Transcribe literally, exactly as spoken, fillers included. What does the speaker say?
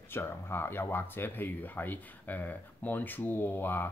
象嚇，又或者譬如喺誒 Montreal 啊。